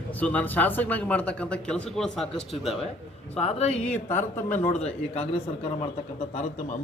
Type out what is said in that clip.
So ನಾನು ಶಾಸಕನಾಗಿ ಮಾಡ್ತಕ್ಕಂಥ ಕೆಲಸಗಳು ಸಾಕಷ್ಟು ಇದ್ದಾವೆ. ಸೊ ಆದರೆ ಈ ತಾರತಮ್ಯ ನೋಡಿದ್ರೆ, ಈ ಕಾಂಗ್ರೆಸ್ ಸರ್ಕಾರ ಮಾಡ್ತಕ್ಕಂಥ ತಾರತಮ್ಯ.